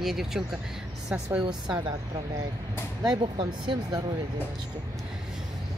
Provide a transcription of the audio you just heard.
Мне девчонка со своего сада отправляет. Дай Бог вам всем здоровья, девочки.